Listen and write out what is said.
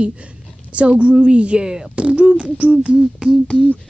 So groovy, yeah.